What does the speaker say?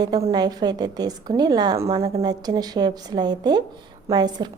అయితే ఒక నైఫ్ అయితే తీసుకుని ఇలా మనకు నచ్చిన షేప్స్లో అయితే మైసూర్.